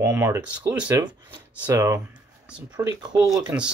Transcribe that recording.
Walmart exclusive. So, some pretty cool looking